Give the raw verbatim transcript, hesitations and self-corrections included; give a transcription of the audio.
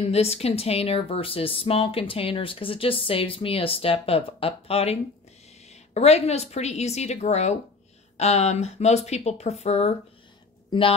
In this container versus small containers because it just saves me a step of up potting. Oregano is pretty easy to grow. Um, most people prefer not.